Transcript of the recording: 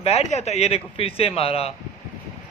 बैठ जाता है। ये देखो फिर से मारा।